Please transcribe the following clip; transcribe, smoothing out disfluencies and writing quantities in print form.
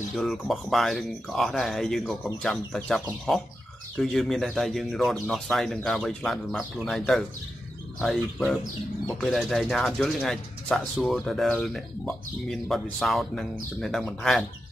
យល់ក្បោះក្បាយរឿងក៏អស់ដែរហើយយើងក៏កុំចាំតែចាប់កំហុសគឺយើងមានតែយើងរកដំណោះស្រាយនឹងការវៃឆ្លាតសម្រាប់ខ្លួនឯងទៅហើយបើពេលដែលណាអត់យល់យើងអាចសាកសួរទៅដល់អ្នកមានបទពិសោធន៍និងចំណេះដឹងបន្ថែម។